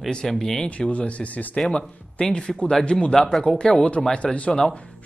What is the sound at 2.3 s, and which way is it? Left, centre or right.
Speech, left.